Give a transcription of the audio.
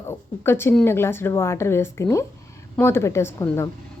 ఒక చిన్న గ్లాసుడు వాటర్ వేసుకుని మూత పెట్టేసుకుందాం.